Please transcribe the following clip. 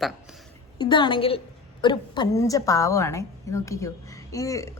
ഇതാണെങ്കിൽ ഒരു പഞ്ചപാവമാണേ. നോക്കിക്കോ, ഈ.